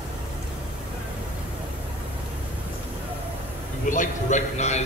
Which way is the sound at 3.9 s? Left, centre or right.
Left.